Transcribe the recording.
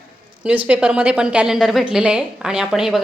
न्यूजपेपरमध्ये पण कॅलेंडर भेटलेलं आहे आणि आपण हे बघा.